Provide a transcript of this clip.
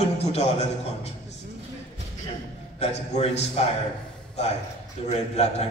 Couldn't put all of the countries that were inspired by the red, black, and